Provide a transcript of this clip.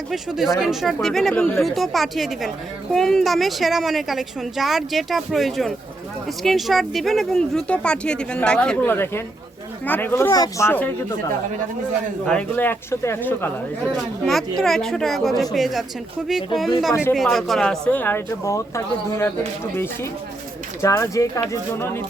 লাগবে শুধু স্ক্রিনশট দিবেন এবং দ্রুত পাঠিয়ে দিবেন। কম দামে সেরা মানের কালেকশন, যার যেটা প্রয়োজন স্ক্রিনশট দিবেন এবং দ্রুত পাঠিয়ে দিবেন। দেখেন কালারগুলো দেখেন, মানে এগুলো সব বাছাইকৃত কালার, আর এগুলো 100-তে 100 কালার। মাত্র 100 টাকা গজে পেয়ে যাচ্ছেন, খুবই কম দামে পেয়ে যাচ্ছেন। করা আছে, আর এটা বহর থাকবে দুই হাতের একটু বেশি। যারা যে কাজের জন্য নিতে।